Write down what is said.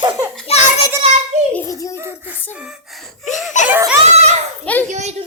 Yardım edin abi. Bir videoyu durdursana. Videoyu.